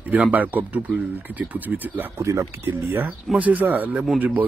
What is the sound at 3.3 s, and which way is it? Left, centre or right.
Speech, centre.